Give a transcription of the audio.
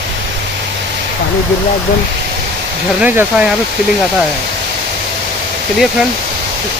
पानी गिर रहा है एकदम झरने जैसा यहाँ पे फीलिंग आता है। चलिए फ्रेंड, इस